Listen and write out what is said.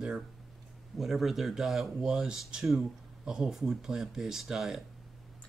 Whatever their diet was to a whole food plant-based diet.